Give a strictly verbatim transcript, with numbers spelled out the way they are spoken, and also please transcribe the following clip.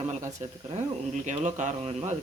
மிளகாய் சேர்த்துக்கிறேன். உங்களுக்கு எவ்வளோ காரம் வேணுமோ அது.